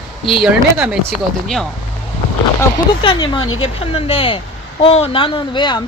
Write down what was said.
이 열매가 맺히거든요. 구독자님은 이게 폈는데 나는 왜 안